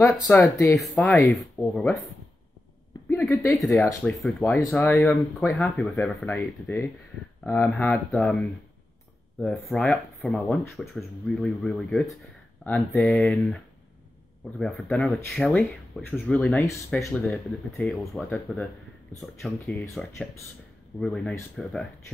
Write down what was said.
That's day 5 over with. Been a good day today, actually, food-wise. I am quite happy with everything I ate today. Had the Fryup for my lunch, which was really, really good. And then, what did we have for dinner? The chili, which was really nice, especially the potatoes, what I did with the sort of chunky sort of chips. Really nice, put a bit of